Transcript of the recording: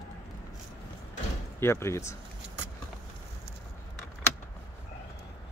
Ia priviți.